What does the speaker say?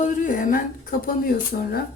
Hemen kapanıyor sonra.